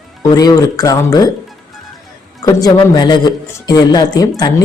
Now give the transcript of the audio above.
ஒரே ஒரு கிராம்பு, கொஞ்சமாக மிளகு, இது எல்லாத்தையும் தண்ணி.